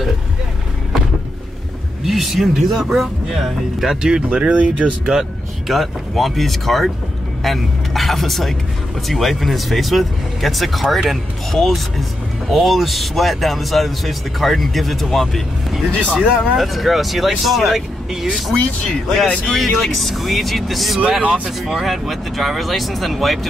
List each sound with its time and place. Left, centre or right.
2.0 s speech: centre
5.7 s speech: centre
15.9 s speech: left
16.5 s speech: centre
18.5 s speech: centre
19.2 s speech: left
19.8 s speech: centre